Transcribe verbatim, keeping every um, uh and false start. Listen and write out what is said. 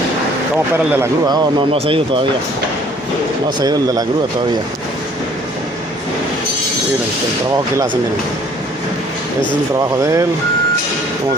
¿Cómo opera el de la grúa? Oh, no, no se ha ido todavía. No se ha ido el de la grúa todavía. Miren, el trabajo que él hace, miren. Ese es el trabajo de él.